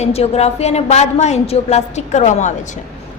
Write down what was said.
Angiography અને બાદમાં angioplasty કરવામાં આવે છે.